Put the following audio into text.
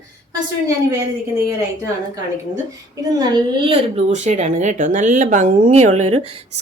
First ഞാൻ വേറെ ഇരിക്കുന്ന ഈ ഒരു ഐറ്റം ആണ് കാണിക്കുന്നത്. ഇത് നല്ലൊരു ബ്ലൂ ഷെയ്ഡാണ് കേട്ടോ. നല്ല ഭംഗിയുള്ളൊരു.